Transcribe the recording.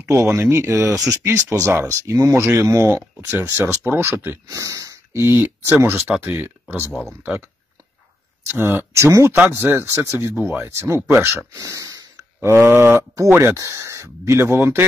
Згуртоване суспільство зараз, і ми можемо це все розпорошити, і це може стати розвалом, так? Чому так все це відбувається? Ну, перше, поряд біля волонтерів.